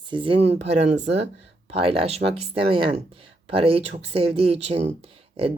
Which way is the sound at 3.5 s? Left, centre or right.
Right.